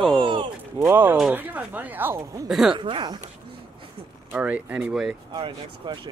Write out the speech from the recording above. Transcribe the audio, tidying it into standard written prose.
Whoa. Let me get my money out. Holy crap. All right, anyway. All right, next question.